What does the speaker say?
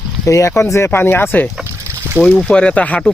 এই এখন যে পানি আছে ওই উপরে তো হাঁটু।